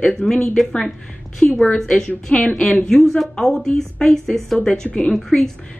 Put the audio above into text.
As many different keywords as you can and use up all these spaces so that you can increase